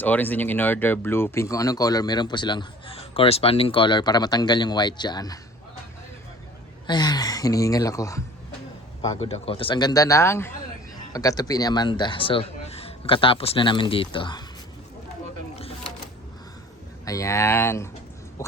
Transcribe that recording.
Orange din yung in-order, blue, pink, kung anong color, meron po silang corresponding color para matanggal yung white dyan. Ayan, hinihingal ako. Pagod ako. Tapos ang ganda ng pagkatupi ni Amanda. So, katapos na namin dito. Ayan.